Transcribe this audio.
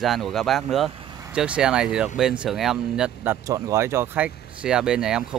Gian của các bác nữa. Chiếc xe này thì được bên xưởng em nhận đặt trọn gói cho khách. Xe bên nhà em không.